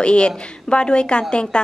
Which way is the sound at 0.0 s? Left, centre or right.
Left.